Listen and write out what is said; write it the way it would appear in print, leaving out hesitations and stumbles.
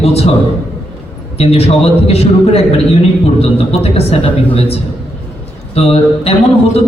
বছর কেন্দ্রীয় সভা থেকে শুরু করে একবার ইউনিট পর্যন্ত প্রত্যেকটা সেট আপই হয়েছে। তো এমন হতো।